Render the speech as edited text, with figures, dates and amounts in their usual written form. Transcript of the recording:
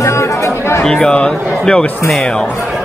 一个六个 snail。